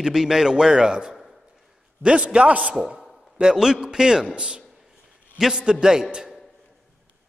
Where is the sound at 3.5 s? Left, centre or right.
Right.